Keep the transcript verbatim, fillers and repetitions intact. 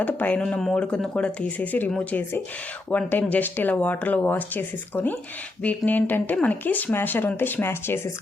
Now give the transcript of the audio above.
పైన ఉన్న మోడుకును కూడా తీసేసి రిమూవ్ చేసి one time just ఇలా వాటర్లో వాష్ చేసేసుకొని వీటిని ఏంటంటే మనకి స్మాషర్ ఉంటే స్మాష్ చేసేసుకో.